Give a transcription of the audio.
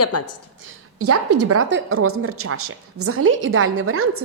15. Як підібрати розмір чаші? Взагалі, ідеальний варіант – це